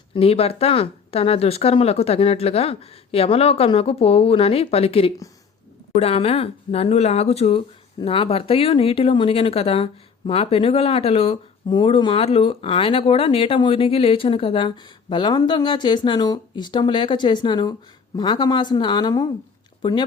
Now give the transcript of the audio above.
నీ భర్త తన దుష్కర్మలకు తగినట్లుగా యమలోకమునకు పోవునని పలికిరి. ఇప్పుడు ఆమె నన్ను లాగుచు, నా భర్తయు నీటిలో మునిగెను కదా, మా పెనుగలాటలో 3 మార్లు ఆయన కూడా నీట మునిగి లేచెను కదా, బలవంతంగా చేసినాను, ఇష్టం లేక చేసినాను, మాఘమాస స్నానము పుణ్య.